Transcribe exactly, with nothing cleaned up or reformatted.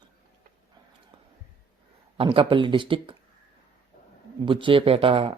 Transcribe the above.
Anakapalli district, Buchayyapeta.